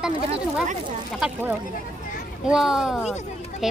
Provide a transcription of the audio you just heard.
땄는데 또 주는 거야? 야, 빨리 줘요. 우와.